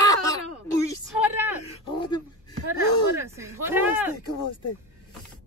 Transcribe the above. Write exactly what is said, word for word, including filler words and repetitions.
Hold up. Hold up. Hold up. Hold up, Hold up. Come on, stay. Come on, stay.